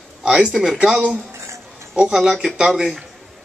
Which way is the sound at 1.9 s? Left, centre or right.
Right.